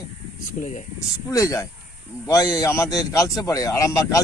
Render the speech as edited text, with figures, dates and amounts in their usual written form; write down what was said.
স্কুলে যায়। স্কুলে যায়, বয় আমাদের গার্লসে পড়ে, আরামবাগ গার্লস।